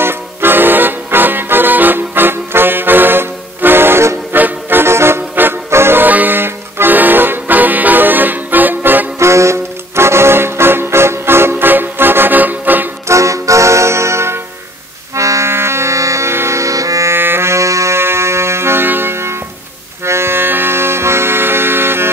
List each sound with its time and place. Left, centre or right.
0.0 s music: right
4.3 s music: right
4.8 s music: right
5.3 s music: right
5.7 s music: right
6.0 s music: right
9.2 s music: right
13.1 s music: right
15.1 s music: right
15.5 s music: right
17.1 s music: right
17.9 s music: right